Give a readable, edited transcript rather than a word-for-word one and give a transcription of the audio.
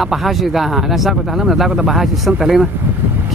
A barragem das águas da lâmina d'água da barragem de Santa Helena.